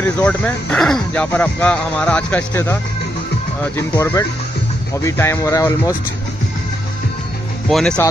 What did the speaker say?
Resort में जहाँ पर आपका हमारा आज का स्टे था, जिम कॉर्बेट। अभी टाइम हो रहा है ऑलमोस्ट 6:45।